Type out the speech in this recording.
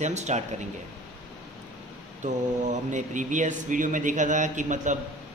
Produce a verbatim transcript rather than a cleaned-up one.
हम स्टार्ट करेंगे। तो हमने प्रीवियस वीडियो में देखा था कि मतलब।